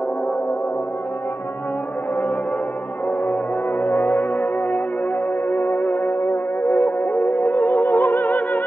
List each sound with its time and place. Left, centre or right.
3.1 s music: left